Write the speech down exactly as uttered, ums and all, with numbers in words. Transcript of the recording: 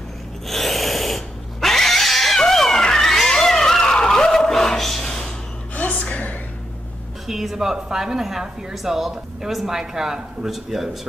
Oh gosh, Oscar. He's about five and a half years old. It was my cat. Yeah, it was her.